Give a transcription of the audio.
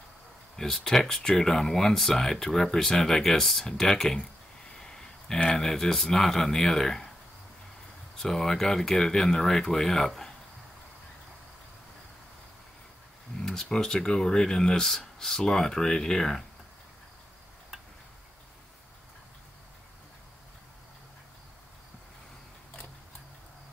Is textured on one side to represent, I guess, decking, and it is not on the other. So I got to get it in the right way up. It's supposed to go right in this slot right here.